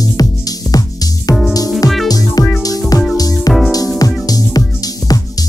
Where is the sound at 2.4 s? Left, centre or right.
Left.